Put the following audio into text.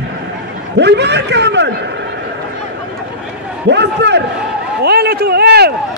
Qo'y bor Kamil. Bostir. Voy.